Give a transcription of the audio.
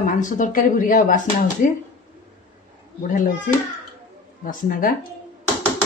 ମାଂସ ତରକାରୀ ପରିକା ବାସ୍ନା ହେଉଛି, ବଢ଼ିଆ ଲାଗୁଛି ବାସ୍ନାଟା।